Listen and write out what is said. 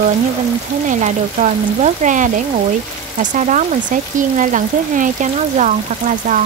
Như thế này là được rồi, mình vớt ra để nguội và sau đó mình sẽ chiên lại lần thứ hai cho nó giòn thật là giòn.